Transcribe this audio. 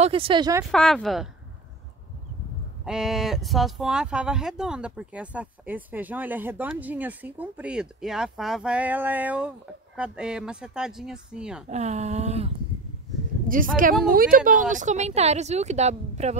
Que esse feijão é fava. É, só se for uma fava redonda, porque esse feijão ele é redondinho assim, comprido. E a fava ela é macetadinha assim, ó. Ah. Diz que é muito bom nos comentários, viu? Que dá pra